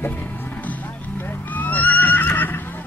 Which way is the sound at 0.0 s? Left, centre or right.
Left.